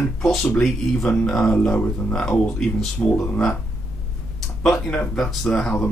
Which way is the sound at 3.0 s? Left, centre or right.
Left.